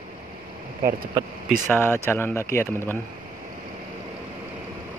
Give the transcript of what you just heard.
Agar cepat bisa jalan lagi ya teman-teman.